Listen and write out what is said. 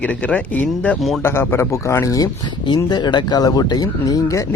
இருக்கிற இந்த மூண்டகா பரப்பு காணியையும் இந்த இடக்கால வீட்டையும் நீங்கள்